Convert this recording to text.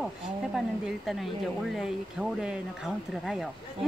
해봤는데 일단은 이제 원래 겨울에는 가온 들어가요.